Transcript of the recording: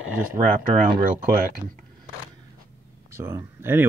Just wrapped around real quick. And so anyway.